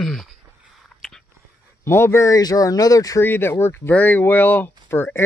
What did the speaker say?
Mulberries are another tree that works very well for